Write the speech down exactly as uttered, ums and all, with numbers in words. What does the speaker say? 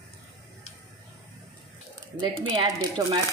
Let me add the tomato.